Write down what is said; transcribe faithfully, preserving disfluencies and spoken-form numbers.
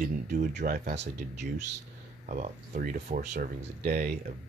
Didn't do a dry fast. I did juice, about three to four servings a day of